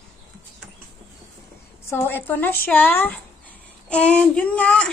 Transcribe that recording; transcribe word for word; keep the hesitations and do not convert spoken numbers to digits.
So, ito na siya. And yun nga.